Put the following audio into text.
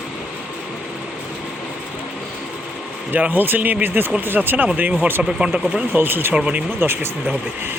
যারা হোলসেল নিয়ে বিজনেস করতে চাচ্ছেন, আমাদের এই হোয়াটসঅ্যাপে কন্ট্যাক্ট করবেন। হোলসেল সর্বনিম্ন 10 পিস নিতে হবে।